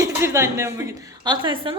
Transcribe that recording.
Getirdi annem bugün. Altay sana.